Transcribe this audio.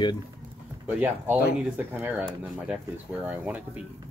Good. But yeah, all I need is the Chimera, and then my deck is where I want it to be.